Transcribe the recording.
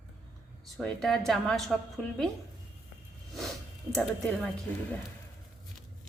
Sweater জামা সব খুলবি, তারপর তেল মাখিয়ে দিবে।